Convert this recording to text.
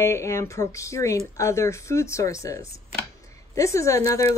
Am procuring other food sources. This is another